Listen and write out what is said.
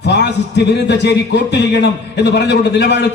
Fascist വിരുദ്ധ ചേരി vote ചെയ്യണം എന്ന് പറഞ്ഞുകൊണ്ട് നിലപാട്.